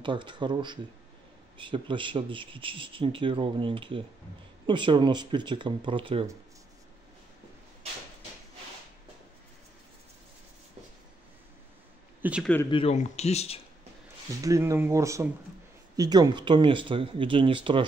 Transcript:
Контакт хороший, все площадочки чистенькие, ровненькие, но все равно спиртиком протрем. И теперь берем кисть с длинным ворсом, идем в то место, где не страшно.